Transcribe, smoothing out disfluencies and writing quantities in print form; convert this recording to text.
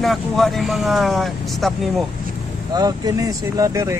Nakuha ni mga staff nimo? Kini sila dire.